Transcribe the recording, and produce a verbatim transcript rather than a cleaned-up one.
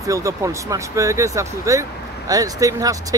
Filled up on smash burgers, that'll do. Uh, Stephen has tea.